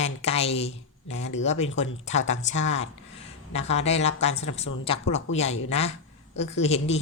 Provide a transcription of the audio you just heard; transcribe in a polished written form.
นไกลนะหรือว่าเป็นคนชาวต่างชาตินะคะ ได้รับการสนับสนุนจากผู้หลักผู้ใหญ่อยู่นะ ก็คือเห็นดี